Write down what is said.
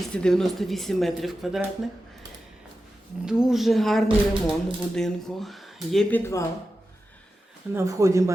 298 метрів квадратних. Дуже гарний ремонт в будинку. Є підвал. На вході.